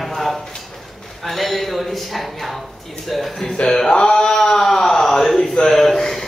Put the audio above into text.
ครับ เล่นฤดูที่ฉันเหงา teaser teaser เล่น teaser.